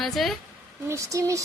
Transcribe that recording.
হয়েছে? মিষ্টি মিষ্টি।